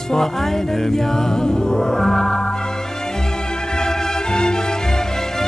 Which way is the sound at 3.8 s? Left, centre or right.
Left.